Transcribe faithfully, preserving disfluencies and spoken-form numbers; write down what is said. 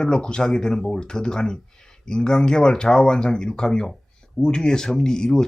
구사하게 되는 법을 터득하니 인간개발 자아완성 이룩하며 우주의 섭리 이루어.